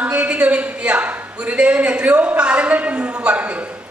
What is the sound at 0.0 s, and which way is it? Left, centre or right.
A woman's voice, right.